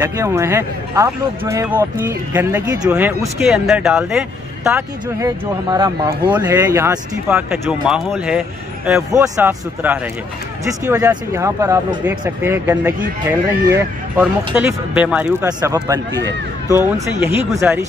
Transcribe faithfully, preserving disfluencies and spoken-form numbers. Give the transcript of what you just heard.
लगे हुए हैं। आप लोग जो है वो अपनी गंदगी जो है उसके अंदर डाल दें ताकि जो है जो हमारा माहौल है, यहाँ सिटी पार्क का जो माहौल है वो साफ़ सुथरा रहे, जिसकी वजह से यहाँ पर आप लोग देख सकते हैं गंदगी फैल रही है और मुख्तलिफ़ बीमारियों का सबब बनती है। तो उनसे यही गुजारिश।